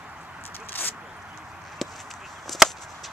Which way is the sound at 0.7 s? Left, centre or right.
Left.